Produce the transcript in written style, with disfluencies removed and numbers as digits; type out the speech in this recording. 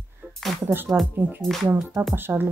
Arkadaşlar, bugünkü videomuzda başarılı